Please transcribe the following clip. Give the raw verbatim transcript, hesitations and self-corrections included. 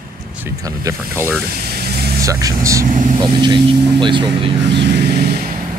See kind of different colored sections, probably changed, replaced over the years.